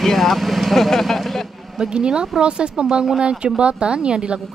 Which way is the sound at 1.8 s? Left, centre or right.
Right.